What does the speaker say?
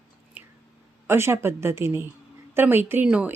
अशा पद्धतीने. तर मैत्रिणींनो,